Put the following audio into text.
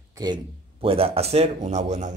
Que pueda hacer una buena.